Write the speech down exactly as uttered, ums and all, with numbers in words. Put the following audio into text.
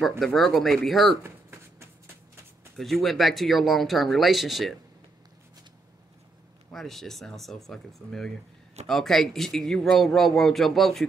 The Virgo may be hurt because you went back to your long-term relationship. Why does shit sound so fucking familiar? Okay, you roll, roll, roll your boat. You